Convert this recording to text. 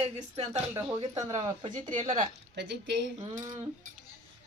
ಗಿಸ್ಪಿ ಅಂತಾರಲ್ರಿ, ಹೋಗಿತ್ತಂದ್ರ ಫಜೀತ್ರಿ ಎಲ್ಲರ. ಫಜೀತಿ.